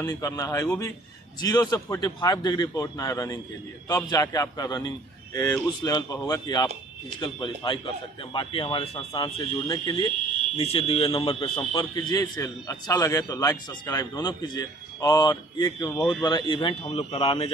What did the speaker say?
Running करना है, वो भी 0 से 45 डिग्री पर उठना है रनिंग के लिए, तब जाके आपका रनिंग उस लेवल पर होगा कि आप फिजिकल क्वालिफाई कर सकते हैं। बाकी हमारे संस्थान से जुड़ने के लिए नीचे दिए हुए नंबर पर संपर्क कीजिए। इसे अच्छा लगे तो लाइक सब्सक्राइब दोनों कीजिए। और एक बहुत बड़ा इवेंट हम लोग कराने।